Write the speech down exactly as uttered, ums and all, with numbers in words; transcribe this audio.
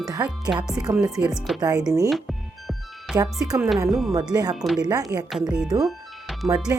ಕ್ಯಾಪ್ಸಿಕಮ್ನ ಸೇರಿಸ್ಕೊತಾ ಇದ್ದೀನಿ. ಕ್ಯಾಪ್ಸಿಕಮ್ನ ನಾನು ಮೊದಲೇ ಹಾಕ್ಕೊಂಡಿಲ್ಲ, ಯಾಕಂದರೆ ಇದು ಮೊದಲೇ.